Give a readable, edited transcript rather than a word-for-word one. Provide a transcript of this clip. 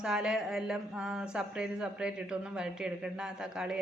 മസാല എല്ലാം separate separate ഇട്ടൊന്നും വഴറ്റിയെടുക്കണ്ട. തക്കാളി.